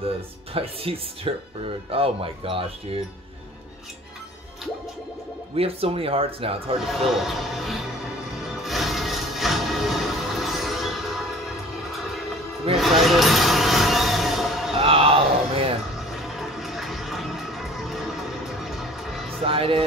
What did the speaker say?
The spicy stir fry. Oh my gosh, dude. We have so many hearts now, it's hard to fill them. Come here, Sidon. Oh, man. Sidon.